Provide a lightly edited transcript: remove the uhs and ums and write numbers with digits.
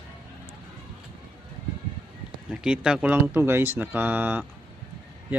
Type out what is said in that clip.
Nakita ko lang to guys,